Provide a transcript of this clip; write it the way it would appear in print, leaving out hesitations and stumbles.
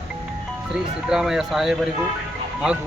ಶ್ರೀ ಸಿದ್ದರಾಮಯ್ಯ ಸಾಹೇಬರಿಗೂ ಹಾಗೂ.